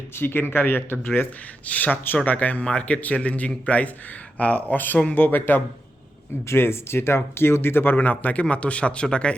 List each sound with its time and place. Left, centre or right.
0.2 s speech: left
1.6 s a man's voice: left
6.6 s speech: left
7.9 s speech: left